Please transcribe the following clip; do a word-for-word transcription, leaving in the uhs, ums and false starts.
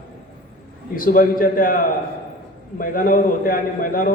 इसुबाईच्या त्या मैदानावर होत्या आणि मैदानावर.